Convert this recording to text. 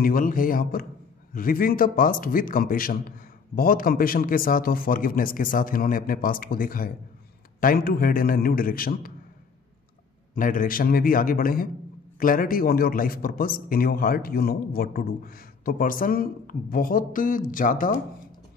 Renewal है यहाँ पर। Reviewing the past with compassion, बहुत कंपेशन के साथ और फॉरगिवनेस के साथ इन्होंने अपने पास्ट को देखा है। Time to head in a new direction, नए डायरेक्शन में भी आगे बढ़े हैं। Clarity on your life purpose, in your heart you know what to do. तो पर्सन बहुत ज़्यादा